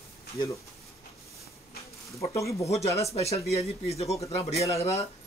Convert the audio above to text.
ये लो, दुपट्टों की बहुत ज़्यादा स्पेशलिटी है जी। पीस देखो कितना बढ़िया लग रहा।